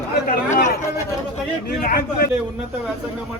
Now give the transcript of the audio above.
ಉನ್ನತ ವ್ಯಾಸಂಗ.